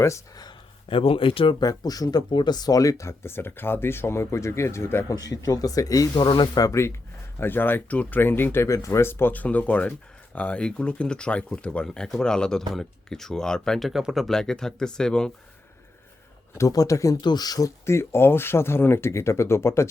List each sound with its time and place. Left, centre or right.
0.3 s a sound: left
1.6 s speech: left
5.0 s speech: left
7.3 s speech: left
8.7 s speech: left; by 14.3 s centre
14.3 s speech: centre
16.6 s speech: left
17.2 s speech: left
17.8 s speech: left